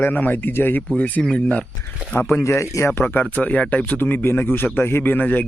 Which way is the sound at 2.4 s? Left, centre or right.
Left.